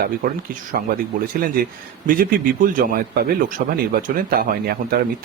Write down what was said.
দাবি করেন, কিছু সাংবাদিক বলেছিলেন যে বিজেপি বিপুল জমায়েত পাবে লোকসভা নির্বাচনে, তা হয়নি। এখন তারা মিথ্যা।